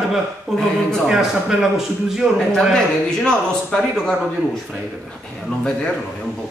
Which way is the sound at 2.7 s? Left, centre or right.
Centre.